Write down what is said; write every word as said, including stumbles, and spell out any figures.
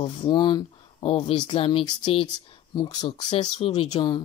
Of one of Islamic State's most successful regions.